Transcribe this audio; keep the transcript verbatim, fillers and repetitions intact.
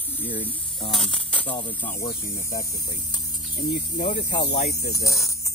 Your um, solvent's not working effectively. And you notice how light the, the